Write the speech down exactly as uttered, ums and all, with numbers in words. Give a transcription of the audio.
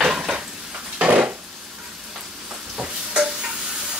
(no speech)